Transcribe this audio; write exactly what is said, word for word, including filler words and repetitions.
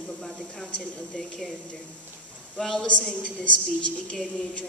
But by the content of their character. While listening to this speech, it gave me a dream.